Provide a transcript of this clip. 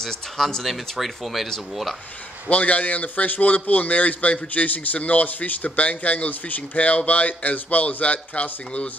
There's tons of them in 3 to 4 metres of water. Want to go down the freshwater pool, and Mary's been producing some nice fish to bank anglers fishing powerbait, as well as that, casting lures.